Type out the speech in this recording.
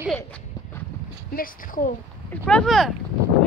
Mystical. His brother.